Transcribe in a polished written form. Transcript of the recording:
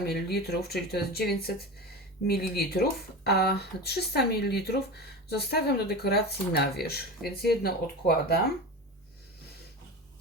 Ml, czyli to jest 900 ml, a 300 ml zostawiam do dekoracji na wierzch, więc jedną odkładam.